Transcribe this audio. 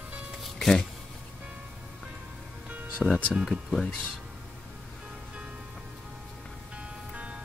Okay, so that's in good place.